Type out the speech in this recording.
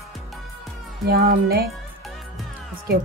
यहाँ हमने इसके।